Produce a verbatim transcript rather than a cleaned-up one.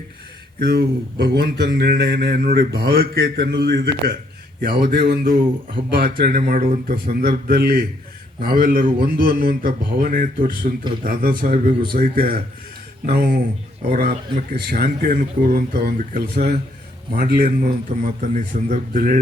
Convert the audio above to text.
ಇದು ಭಗವಂತನ ನಿರ್ಣಯನೇ ನೋಡಿ ಭಾವೈಕ್ಯತೆ ಅನ್ನೋದು. ಇದಕ್ಕೆ ಯಾವುದೇ ಒಂದು ಹಬ್ಬ ಆಚರಣೆ ಮಾಡುವಂಥ ಸಂದರ್ಭದಲ್ಲಿ ನಾವೆಲ್ಲರೂ ಒಂದು ಅನ್ನುವಂಥ ಭಾವನೆ ತೋರಿಸುವಂಥ ದಾದಾ ಸಾಹೇಬಿಗೂ ಸಹಿತ ನಾವು ಅವರ ಆತ್ಮಕ್ಕೆ ಶಾಂತಿಯನ್ನು ಕೋರುವಂಥ ಒಂದು ಕೆಲಸ ಮಾಡಲಿ ಅನ್ನುವಂಥ ಮಾತನ್ನು ಈ ಸಂದರ್ಭದಲ್ಲಿ ಹೇಳಿ.